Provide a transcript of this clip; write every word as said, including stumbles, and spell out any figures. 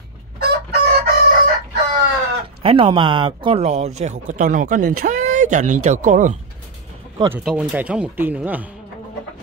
Hãy nó mà có lò sẽ học cái tàu nào có nên trái chả nên chờ có rồi có chủ tàu anh chạy trong một tí nữa.